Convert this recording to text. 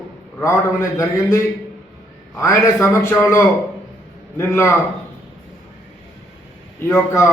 రావడం అనేది జరిగింది. ఆయన సమక్షంలో నిన్న ఈ యొక్క